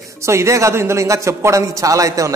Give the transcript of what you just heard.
So ఇదే కాదు, ఇందులో ఇంకా చెప్పుకోవడానికి చాలా అయితే ఉన్నాయి.